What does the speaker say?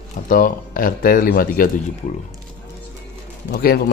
atau RT5370. Oke, informasi.